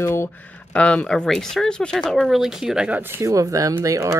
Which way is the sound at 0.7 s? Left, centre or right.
Centre.